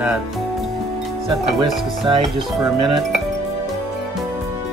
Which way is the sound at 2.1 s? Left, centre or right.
Centre.